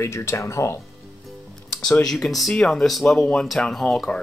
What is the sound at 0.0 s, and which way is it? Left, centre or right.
Speech, left.